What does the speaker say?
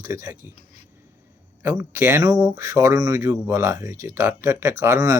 থাকি। এখন কেন স্বর্ণযুগ বলা হয়েছে, তার তো একটা কারণ।